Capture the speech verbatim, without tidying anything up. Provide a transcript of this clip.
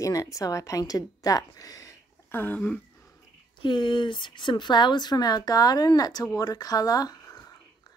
In it, so I painted that. Um, here's some flowers from our garden. That's a watercolour.